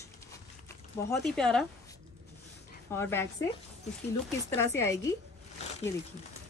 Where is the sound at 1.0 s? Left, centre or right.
Centre.